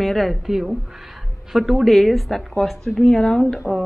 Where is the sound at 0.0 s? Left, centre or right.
Centre.